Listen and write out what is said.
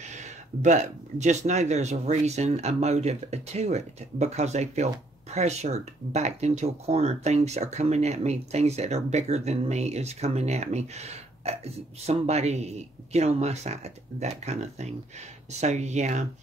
But just know there's a reason, a motive to it, because they feel pressured, backed into a corner. Things are coming at me. Things that are bigger than me is coming at me. Somebody get on my side, that kind of thing. So, yeah.